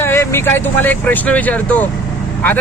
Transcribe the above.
मी काय तुम्हाला एक प्रश्न विचारतो. आता.